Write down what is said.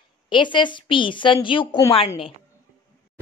SSP Sanjeev Kumar ने।